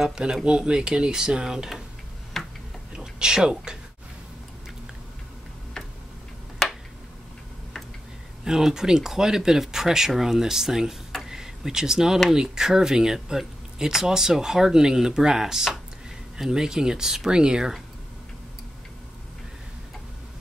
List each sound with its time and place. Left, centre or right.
0.0 s speech: centre
2.3 s tick-tock: centre
3.0 s speech: centre
6.6 s a sound: centre
8.5 s speech: centre